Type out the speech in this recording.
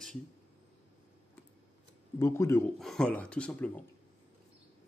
Beaucoup d'euros, voilà, tout simplement.